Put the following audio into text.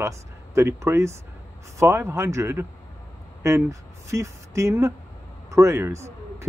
us that he prays 515 prayers.